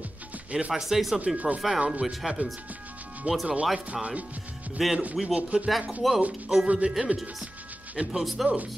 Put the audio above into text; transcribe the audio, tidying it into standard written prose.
And if I say something profound, which happens once in a lifetime, then we will put that quote over the images and post those.